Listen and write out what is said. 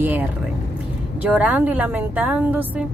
Llorando y lamentándose.